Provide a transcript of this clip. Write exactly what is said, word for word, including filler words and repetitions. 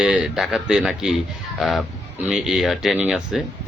ঢাকাতে নাকি ট্রেনিং আছে।